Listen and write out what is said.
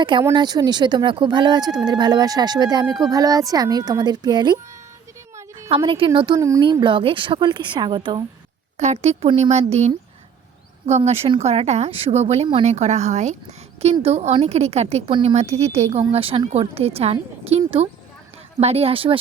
কেমন আছো? নিশ্চয়ই তোমরা খুব ভালো আছো। তোমাদের ভালোবাসা আশীর্বাদে আমি খুব ভালো আছি। আমি তোমাদের পিয়ালি। আমার একটি নতুন মিনি ব্লগে সকলকে স্বাগত। কার্তিক পূর্ণিমার দিন গঙ্গাস্নান করাটা শুভ বলে মনে করা হয়, কিন্তু অনেকেরই কার্তিক পূর্ণিমা তিথিতে গঙ্গা স্নান করতে চান, কিন্তু বাড়ির আশেপাশে।